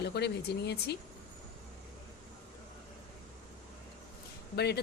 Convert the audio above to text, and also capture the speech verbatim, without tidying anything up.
ভালো করে ভেজে নিয়েছি। এবার এটা।